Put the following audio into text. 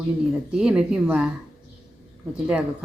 อยู่นี่ละติแม่พิมพ์ว่า งวดที่แล้วก็